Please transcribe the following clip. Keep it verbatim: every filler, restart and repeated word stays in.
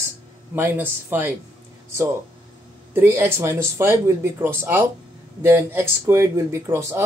Minus five. So three x minus five will be crossed out. Then x squared will be crossed out.